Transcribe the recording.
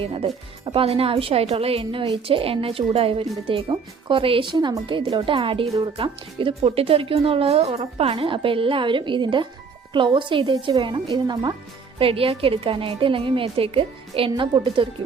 ചെയ്യുന്നത്. അപ്പോൾ അതിനാവശ്യമായിട്ടുള്ള എണ്ണ ഒഴിച്ച് എണ്ണ ചൂടായി വരുമ്പോഴത്തേക്കും കുറേശ്ശെ നമുക്ക് ഇതിലോട്ട് ആഡ് ചെയ്ത് കൊടുക്കാം. ഇത് പൊട്ടിത്തെറിക്കും എന്നുള്ളത് ഉറപ്പാണ്. അപ്പോൾ എല്ലാവരും ഇതിന്റെ ക്ലോസ് ചെയ്ത് വെച്ച് വേണം ഇത് നമ്മൾ റെഡിയാക്കി എടുക്കാനായിട്ട്, അല്ലെങ്കിൽ മേത്തേക്ക് എണ്ണ പൊട്ടിത്തെറിക്കും.